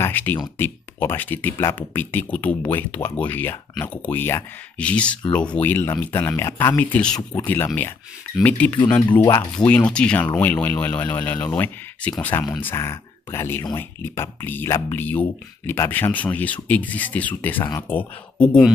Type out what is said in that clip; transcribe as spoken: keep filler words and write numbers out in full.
Achte yon tep. W ap achte tep la pou pete kote w bwè twa gòje a nan kokoye a, jis lè w voye l nan mitan lanmè a. Pa mete l sou kote lanmè a. Mete pye w nan dlo a, voye l yon ti jan lwen, lwen, lwen, lwen, lwen, lwen, lwen. Se konsa moun sa a prale lwen. Li pap bliye, l ap bliye w, li pap janm sonje si w egziste sou tè sa ankò. Ou gon.